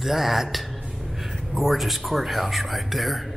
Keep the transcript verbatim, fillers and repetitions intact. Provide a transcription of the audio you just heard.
That gorgeous courthouse right there.